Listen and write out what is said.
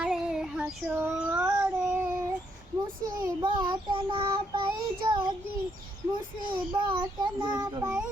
হাসরে মুসিবত না পাই যদি, মুসিবত না পাই।